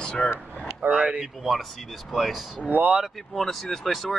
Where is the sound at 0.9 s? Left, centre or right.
Right.